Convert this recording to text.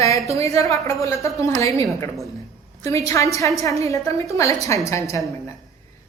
तुम्ही जर वाकडं बोललं तर तुम्हालाही मी वाकडं बोलणार. तुम्ही छान छान छान लिहिलं तर मी तुम्हाला छान छान छान म्हणणार.